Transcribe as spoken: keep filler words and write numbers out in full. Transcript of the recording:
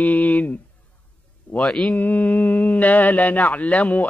وإنا لنعلم.